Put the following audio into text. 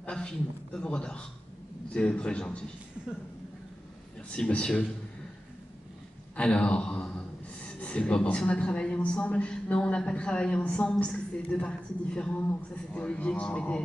Un film, œuvre d'art. C'est très gentil. Merci, monsieur. Alors, c'est le moment. Si on a travaillé ensemble, non, on n'a pas travaillé ensemble parce que c'est deux parties différentes. Donc ça, c'était Olivier qui mettait.